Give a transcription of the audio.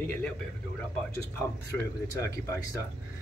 You get a little bit of a build up, but I just pump through it with a turkey baster.